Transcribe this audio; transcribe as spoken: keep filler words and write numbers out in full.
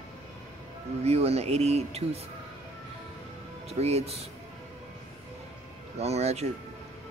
Review on the eighty-eight tooth three eighths long ratchet.